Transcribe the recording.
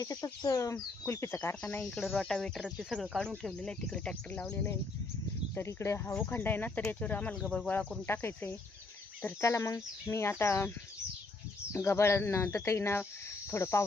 याच्यातच कुल्फीचा कारखाना आहे. इकडं रोटावेटर ते सगळं काढून ठेवलेलं आहे, तिकडे ट्रॅक्टर लावलेलं आहे. तर इकडे हा ओखंड आहे ना, तर याच्यावर आम्हाला गबाळ गोळा करून टाकायचं आहे. तर चला मग मी आता गबाळ दतईना थोडं पाव.